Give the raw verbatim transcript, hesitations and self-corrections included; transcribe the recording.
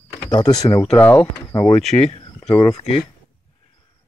Dáte si neutrál na voliči převodovky.